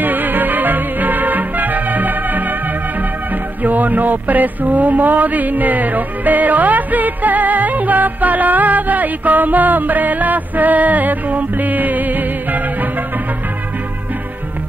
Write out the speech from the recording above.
Yo no presumo dinero, pero sí tengo palabra y como hombre la sé cumplir.